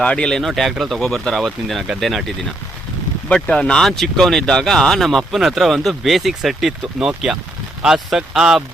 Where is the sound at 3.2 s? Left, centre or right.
Centre.